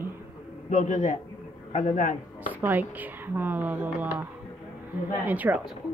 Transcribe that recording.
Don't do that. On the 9. Spike, blah, blah, blah, blah. And Charles.